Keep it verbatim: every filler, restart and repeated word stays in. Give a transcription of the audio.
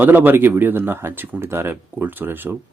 ಮೊದಲ ಬಾರಿಗೆ ವಿಡಿಯೋದನ್ನ ಹಂಚಿಕೊಂಡಿದ್ದಾರೆ ಗೋಲ್ಡ್ ಸುರೇಶ್ ಅವರು.